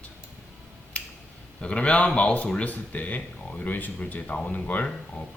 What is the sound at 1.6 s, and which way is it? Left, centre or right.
A man's voice, left.